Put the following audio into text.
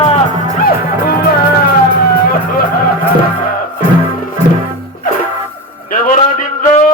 Debraj Indra.